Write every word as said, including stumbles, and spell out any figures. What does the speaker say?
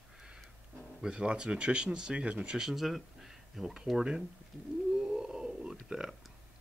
With lots of nutrition. See, it has nutritions in it. And we'll pour it in. Whoa, look at that.